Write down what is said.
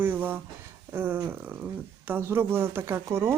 Та зроблена така корона.